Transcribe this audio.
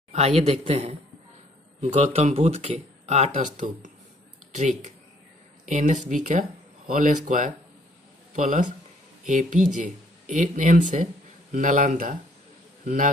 आइए देखते हैं गौतम बुद्ध के 8 स्तूप। ट्रिक NSB का whole square plus APJ, N से नालंदा,